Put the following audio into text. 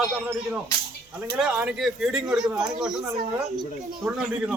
നടന്നുകൊണ്ടിരിക്കുന്നു. അല്ലെങ്കിൽ ആനയ്ക്ക് ഫീഡിങ് കൊടുക്കുന്നത്, ആനയ്ക്ക് ഭക്ഷണം നൽകുന്നത് തുടർന്നുകൊണ്ടിരിക്കുന്നു.